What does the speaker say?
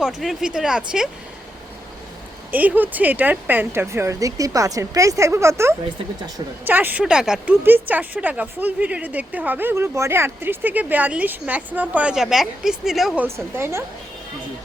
কটনের ভিতরে আছে। এই হচ্ছে এটার প্যান্টটা ভিউয়ার্স, দেখতেই পাচ্ছেন। প্রাইস থাকবে কত? প্রাইস থাকবে 400 টাকা। 400 টাকা, টু পিস 400 টাকা। ফুল ভিডিওটি দেখতে হবে। এগুলো বডি 38 থেকে 42 ম্যাক্সিমাম পরা যাবে। এক পিস নিলেও হোলসেল, তাই না? জি।